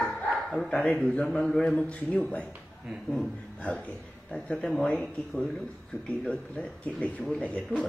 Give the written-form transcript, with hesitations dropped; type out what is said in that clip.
আৰু তাৰে দুজনমান ল'ৰাই মোক চিনিও পায় ভালকৈ। তাৰপিছতে মই কি কৰিলোঁ, ছুটি লৈ পেলাই কি লিখিব লাগেতো।